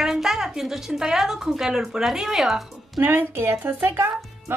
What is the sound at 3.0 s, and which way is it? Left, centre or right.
A woman's voice, right.